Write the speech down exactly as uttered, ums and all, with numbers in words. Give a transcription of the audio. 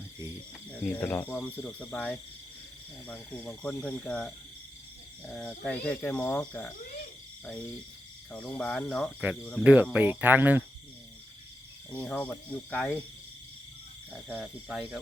สิมีตลอด ความสะดวกสบายอ่าบางคู่บางคนเพิ่นก็เอ่อใกล้แพทย์ใกล้หมอก็ไปเข้าโรงพยาบาลเนาะ ก็ อยู่นำ เลือกไปอีกทางหนึง อันนี้เฮาบัดอยู่ไกลอ่าถ้าสิไปก็